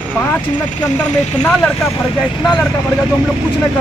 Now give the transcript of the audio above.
5 minute के अंदर में इतना लड़का भर गया, इतना लड़का भर गया जो हम लोग कुछ नहीं कर।